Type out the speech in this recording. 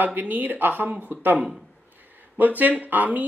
অগ্নির অহম হুতম। বলছেন আমি